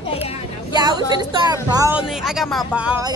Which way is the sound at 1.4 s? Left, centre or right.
Centre.